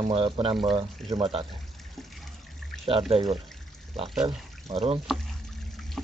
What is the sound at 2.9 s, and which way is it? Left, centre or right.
Speech, centre.